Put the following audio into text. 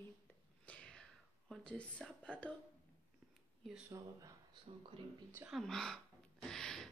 Oggi è sabato, io sono ancora in pigiama.